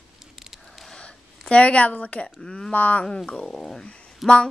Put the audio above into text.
There we gotta look at Mongul.